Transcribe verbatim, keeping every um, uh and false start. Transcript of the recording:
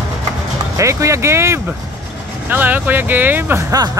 Hey, Kuya Gabe! Hello, Kuya Gabe!